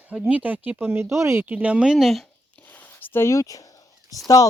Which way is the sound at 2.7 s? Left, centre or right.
Left.